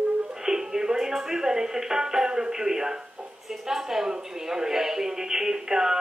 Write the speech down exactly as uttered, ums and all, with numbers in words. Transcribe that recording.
Sì, il bollino blu viene settanta euro più I V A. settanta euro più I V A, ok. Quindi circa.